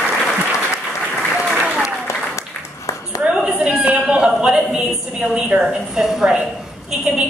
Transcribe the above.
Drew is an example of what it means to be a leader in fifth grade. He can be